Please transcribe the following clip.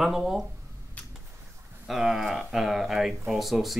On the wall? I also see.